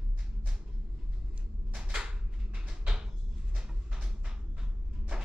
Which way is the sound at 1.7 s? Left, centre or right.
Centre.